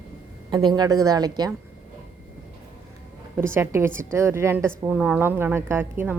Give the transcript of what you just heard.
ആദ്യം കടുക് താളിക്കാം. ഒരു ചട്ടി വെച്ചിട്ട് ഒരു 2 സ്പൂണോളം കണക്കാക്കി.